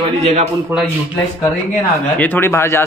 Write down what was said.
वाली जगह अपन थोड़ा यूटिलाइज करेंगे ना अगर। ये थोड़ी बाहर जा।